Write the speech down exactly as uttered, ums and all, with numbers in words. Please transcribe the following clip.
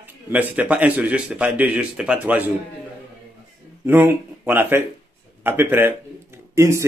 Mais c'était pas un seul jour, c'était pas deux jours, c'était pas trois jours. Nous, on a fait à peu près une semaine.